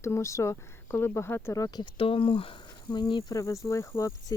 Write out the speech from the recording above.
Тому що коли багато років тому мені привезли хлопці.